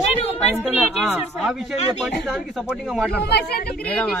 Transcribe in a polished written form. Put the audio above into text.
ఆ విషయం చెప్పండి, దానికి సపోర్టింగ్ గా మాట్లాడతాం.